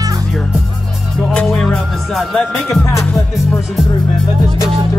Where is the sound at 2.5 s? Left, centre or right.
Centre.